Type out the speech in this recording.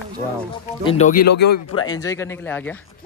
वाह, इन डॉगी लोगों को पूरा एंजॉय करने के लिए आ गया।